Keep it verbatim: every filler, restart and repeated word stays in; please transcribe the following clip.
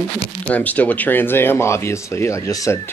I'm still with Trans Am, obviously. I just said.